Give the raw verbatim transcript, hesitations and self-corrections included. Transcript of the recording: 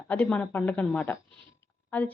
అది మన పండుగ అనమాట. అది.